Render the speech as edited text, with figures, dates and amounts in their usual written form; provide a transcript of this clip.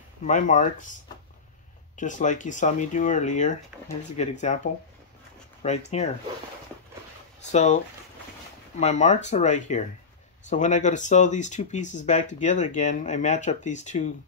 My marks, just like you saw me do earlier. Here's a good example right here. So my marks are right here. So when I go to sew these two pieces back together again, I match up these two.